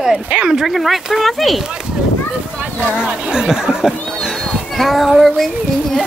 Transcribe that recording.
Hey, I'm drinking right through my teeth. Halloween.